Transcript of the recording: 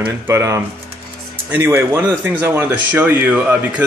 But anyway, one of the things I wanted to show you, because